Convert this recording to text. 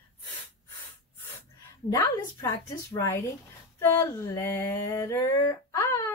Now let's practice writing the letter I.